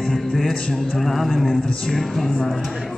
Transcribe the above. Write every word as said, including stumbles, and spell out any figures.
Fra te cento lame mentre cerco il mare.